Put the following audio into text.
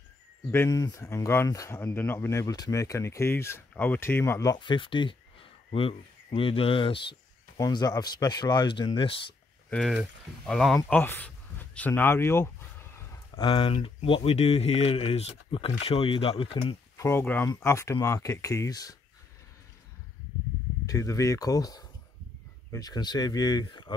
Been and gone, and they've not been able to make any keys. Our team at Lock50, we're the ones that have specialised in this alarm off scenario. And what we do here is we can show you that we can program aftermarket keys to the vehicle, which can save you a